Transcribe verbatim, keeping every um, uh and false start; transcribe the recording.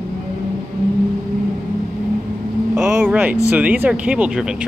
All right, so these are cable-driven